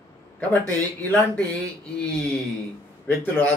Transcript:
కాబట్టి ఇలాంటి ఈ వ్యక్తులు.